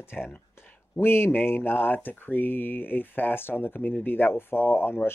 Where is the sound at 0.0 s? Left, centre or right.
Left.